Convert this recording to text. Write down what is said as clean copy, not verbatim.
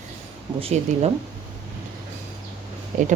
বসিয়ে দিলাম। এটা।